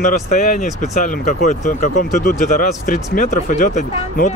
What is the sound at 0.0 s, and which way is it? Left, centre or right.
Speech, left.